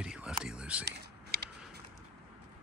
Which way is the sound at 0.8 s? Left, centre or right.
Right.